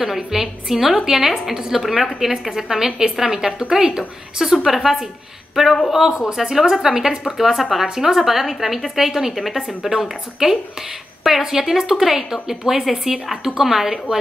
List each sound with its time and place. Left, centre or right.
0.1 s a woman's voice: centre
4.6 s a woman's voice: centre